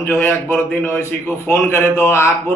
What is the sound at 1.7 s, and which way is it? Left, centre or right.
Speech, left.